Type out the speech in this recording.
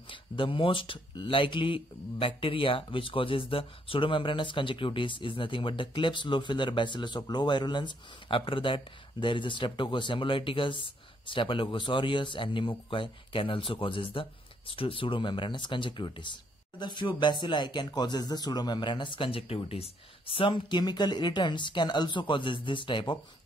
The most likely bacteria which causes the pseudomembranous conjunctivitis is nothing but the Klebs-Loeffler bacillus of low virulence. After that, there is a Streptococcus hemolyticus, Staphylococcus aureus and pneumococci can also causes the pseudomembranous conjunctivitis. The few bacilli can causes the pseudomembranous conjunctivitis. Some chemical irritants can also causes this type of